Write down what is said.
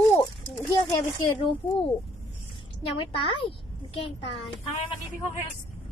พี่โอเคไปเจอดูผู้ ยังไม่ตายมันแกล้งตาย ทำไมวันนี้พี่โคเทล